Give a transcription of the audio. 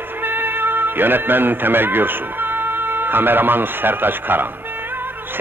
Yönetmen Temel Gürsu. Kameraman Sertaç Karan.